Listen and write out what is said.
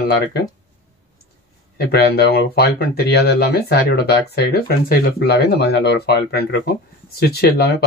நல்லா இருக்கு. இப்போ இந்த உங்களுக்கு ஃபாயில் பிரிண்ட் தெரியாத எல்லாமே சாரியோட back side, front சைடில் ஃபுல்லாகவே இந்த மாதிரி நல்ல ஒரு ஃபாயில் பிரிண்ட் இருக்கும். ஸ்டிச் எல்லாமே.